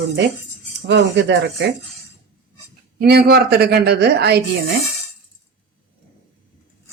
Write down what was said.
ഉണ്ട്. അപ്പോൾ നമുക്ക് ഇത് ഇറക്ക്. ഇനി നമുക്ക് വറുത്തെടുക്കേണ്ടത് അരിയാണ്.